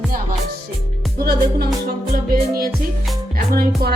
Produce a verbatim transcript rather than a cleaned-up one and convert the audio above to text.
আবার আসছি। বন্ধুরা দেখুন, আমি সবগুলো বেড়ে নিয়েছি। এখন আমি কড়াই।